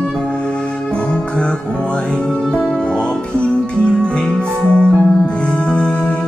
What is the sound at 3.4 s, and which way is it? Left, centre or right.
Music, left.